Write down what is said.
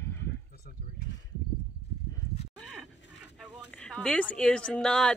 This is not